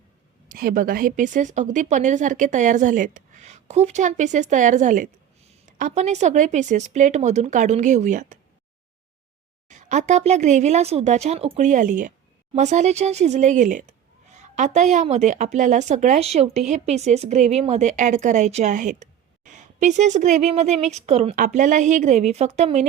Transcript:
हे बघा, हे पीसेस अगदी पनीरसारखे तयार झालेत. खूप छान पीसेस तयार झालेत. आपण हे सगळे पीसेस प्लेटमधून काढून घेऊयात. आता आपल्या ग्रेव्हीला सुद्धा छान उकळी आली आहे. मसाले छान शिजले गेलेत. आता ह्यामध्ये आपल्याला सगळ्यात शेवटी हे पीसेस ग्रेव्हीमध्ये ॲड करायचे आहेत. पीसेस ग्रेव्हीमध्ये मिक्स करून आपल्याला ही ग्रेव्ही फक्त मिनिट.